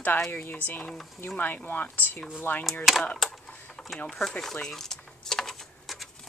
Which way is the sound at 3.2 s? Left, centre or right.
Centre.